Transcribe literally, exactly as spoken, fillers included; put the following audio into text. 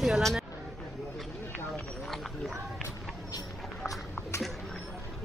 होला।